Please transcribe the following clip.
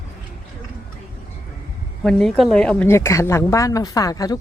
วันนี้ก็เลยเอาบรรยากาศหลังบ้านมาฝากค่ะทุก